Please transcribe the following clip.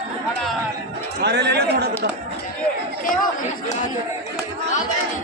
सारे ले ले थोड़ा थोड़ा।